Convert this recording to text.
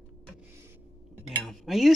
Yeah, I used